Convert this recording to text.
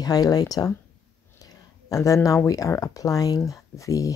Highlighter. And then now we are applying the